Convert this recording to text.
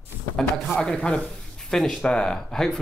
And I'm going to kind of finish there. Hopefully.